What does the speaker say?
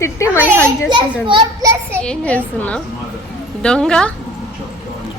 తిట్టి మళ్ళీ హగ్ చేసుకుంటుంది. ఏం చేస్తున్నావు దొంగ?